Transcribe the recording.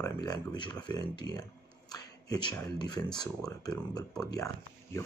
Milenkovic alla Fiorentina e c'è il difensore per un bel po' di anni. Io.